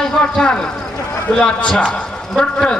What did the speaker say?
Hotel. बोले अच्छा, doctor.